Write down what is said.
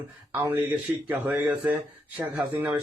আওয়ামী লীগের শিক্ষা হয়ে গেছে, শেখ হাসিনার।